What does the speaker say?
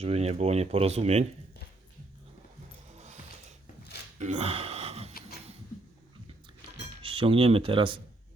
Żeby nie było nieporozumień. Ściągniemy teraz.